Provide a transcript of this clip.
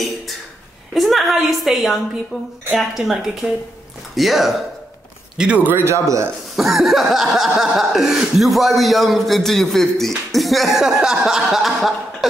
Isn't that how you stay young, people? Acting like a kid? Yeah. You do a great job of that. You probably be young until you're 50.